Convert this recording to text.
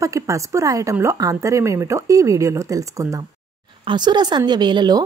పసుపు రాయటంలో ఆంతర్యం ఏమిటో ఈ వీడియోలో తెలుసుకుందాం. అసుర సంధ్య వేళలో.